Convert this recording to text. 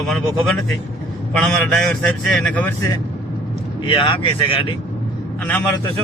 મને બહુ ખબર નથી, પણ અમારા ડ્રાઈવર સાહેબ છે એને ખબર છે, એ હાંકે છે ગાડી. અને અમારે તો શું.